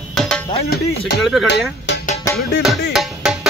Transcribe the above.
भाई लुटी सिग्नल पे खड़े हैं। लुटी लुटी।